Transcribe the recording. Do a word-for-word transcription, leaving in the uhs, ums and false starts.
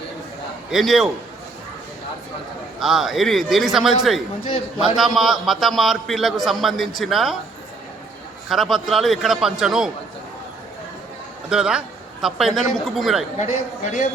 ఏం చేయవు? ఆ, ఏది దేనికి సంబంధించినవి? మత మా మత మార్పిళ్లకు సంబంధించిన కరపత్రాలు ఎక్కడ పంచను? అర్థమైందా? తప్పైందని ముక్కు భూమి రాయి. గడియ గడియ.